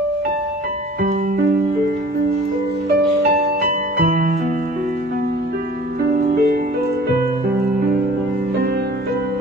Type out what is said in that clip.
(no speech)